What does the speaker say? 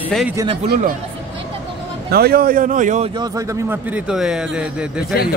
6 tiene Pululo. No, yo no, yo soy del mismo espíritu de Sergio.